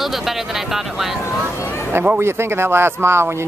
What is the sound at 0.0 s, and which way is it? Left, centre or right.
Speech, centre.